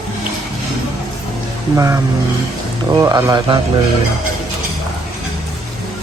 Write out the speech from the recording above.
มัม โอ้ อร่อยมากเลย